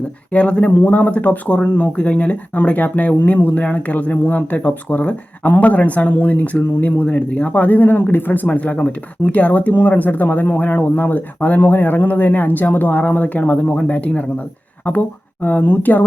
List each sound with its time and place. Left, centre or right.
0.3 s speech: left
15.4 s speech: left